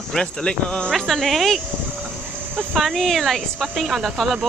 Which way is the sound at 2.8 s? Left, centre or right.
Centre.